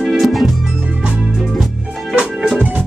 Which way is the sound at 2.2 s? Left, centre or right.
Centre.